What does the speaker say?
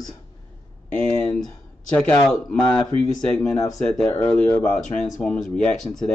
And check out my previous segment. I've said that earlier about Transformers reaction to that.